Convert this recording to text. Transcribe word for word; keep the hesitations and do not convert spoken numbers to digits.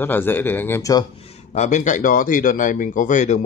Rất là dễ để anh em chơi. À, bên cạnh đó thì đợt này mình có về được.